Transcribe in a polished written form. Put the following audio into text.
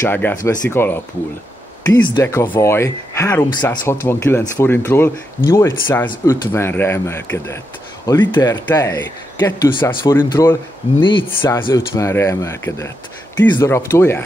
Veszik alapul. 10 deka vaj 369 forintról 850-re emelkedett. A liter tej 200 forintról 450-re emelkedett. 10 darab tojás.